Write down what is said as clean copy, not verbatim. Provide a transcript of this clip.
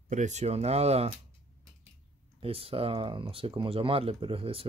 Presionada esa, no sé cómo llamarle, pero es de ese